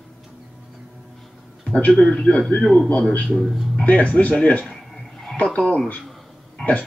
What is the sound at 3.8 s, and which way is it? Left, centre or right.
Speech, left.